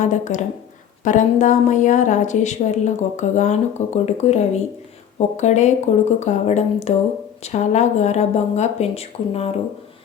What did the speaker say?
ప్రమాదకరం. పరంధామయ్య, రాజేశ్వరిల ఒక్కగానొక్క కొడుకు రవి. ఒక్కడే కొడుకు కావడంతో చాలా గారాబంగా పెంచుకున్నారు.